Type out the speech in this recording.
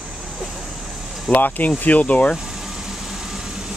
Locking fuel door.